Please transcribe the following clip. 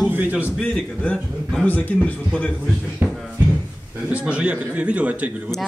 Тут ветер с берега, да? Но мы закинулись вот под этот ветер. То есть мы же якорь, видел, оттягивали в эту